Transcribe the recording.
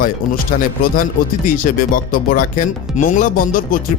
অনুষ্ঠানে প্রধান অতিথি হিসেবে বক্তব্য রাখেন মোংলা বন্দর কর্তৃপক্ষ।